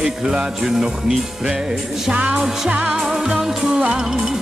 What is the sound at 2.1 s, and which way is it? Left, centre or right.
Music, right.